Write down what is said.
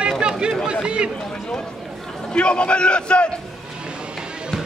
Les cul possible. Qui va m'emmène le 7?